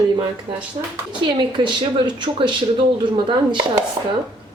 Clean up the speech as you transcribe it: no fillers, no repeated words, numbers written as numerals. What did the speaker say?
Arkadaşlar. 2 yemek kaşığı böyle çok aşırı doldurmadan nişasta.